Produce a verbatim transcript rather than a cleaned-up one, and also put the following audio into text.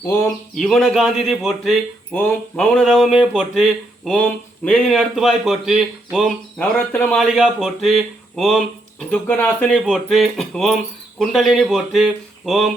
ஓம் யுவன காந்திதி போற்றி. ஓம் மௌனதவமே போற்றி. ஓம் மேதி நடத்துவாய் போற்றி. ஓம் நவரத்ன மாளிகா போற்றி. ஓம் துக்கநாசனி போற்றி. ஓம் குண்டலினி போற்றி. ஓம்.